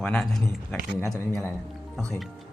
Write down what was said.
ว่าน่าจะนี้หลังจากนี้น่าจะไม่มีอะไรแล้วโอเค